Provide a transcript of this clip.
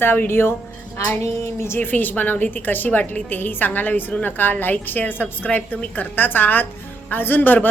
Video आणि मी जी fish बनवली ती कशी वाटली तेही सांगायला विसरू नका. Like, share, subscribe तुम्ही करताच आहात. अजून भरभर.